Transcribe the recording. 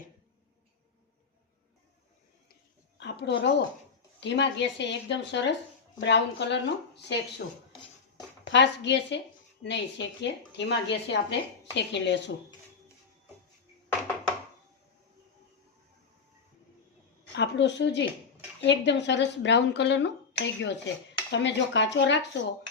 આપણો રવો ધીમા ગેસે એકદમ સરસ બ્રાઉન કલરનો શેકશું. ફાસ્ટ ગેસે નહીં શેકીએ, ધીમા ગેસે આપણે શેકી લેશું. આપણો સૂજી એકદમ સરસ બ્રાઉન કલરનો થઈ ગયો છે. તમે જો કાચો રાખશો.